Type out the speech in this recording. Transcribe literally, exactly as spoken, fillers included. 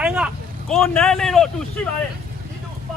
င်းကကိုနန်းလေးတို့အတူရှိပါတယ်။